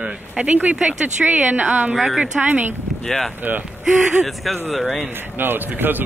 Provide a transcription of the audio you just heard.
I think we picked a tree in record timing. Yeah. Yeah. It's because of the rain. No, it's because it